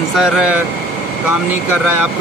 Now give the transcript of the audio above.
Sensor काम नहीं कर रहा है। आप।